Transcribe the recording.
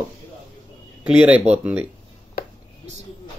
Clear అయిపోతుంది.